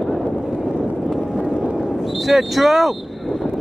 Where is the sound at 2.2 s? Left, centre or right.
Centre.